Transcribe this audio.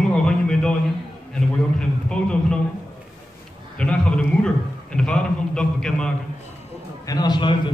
Oranje medaille. En dan word je ook nog even op de foto genomen. Daarna gaan we de moeder en de vader van de dag bekendmaken. En aansluitend.